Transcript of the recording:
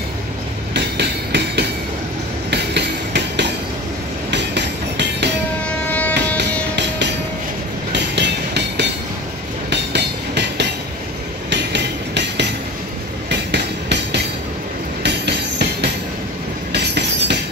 (no speech)